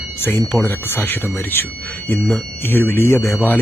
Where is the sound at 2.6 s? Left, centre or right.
Left.